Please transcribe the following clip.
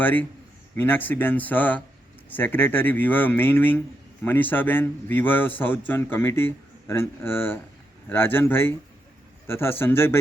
Meenakshiben Shah, secretary, VYO main wing, Manishaben, VYO south zone committee, Rajanbhai તથા સંજયભાઈ.